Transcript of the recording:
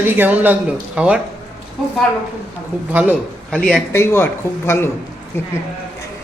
কেমন লাগলো খাবার? খুব ভালো, খুব ভালো। খুব ভালো, খালি একটাই ওয়ার্ড, খুব ভালো।